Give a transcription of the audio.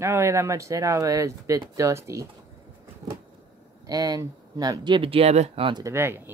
Not really that much said, however, it's a bit dusty. And now jibba jabba onto the wagon.